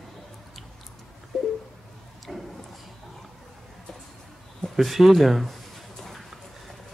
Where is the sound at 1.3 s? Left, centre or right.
Centre.